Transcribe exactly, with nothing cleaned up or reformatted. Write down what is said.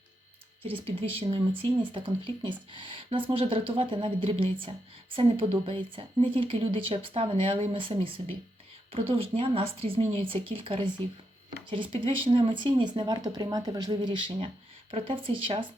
Через підвищену емоційність та конфліктність нас може дратувати навіть дрібниця. Все не подобається. І не тільки люди чи обставини, але й ми самі собі. Впродовж дня настрій змінюється кілька разів. Через підвищену емоційність не варто приймати важливі рішення. Проте в цей час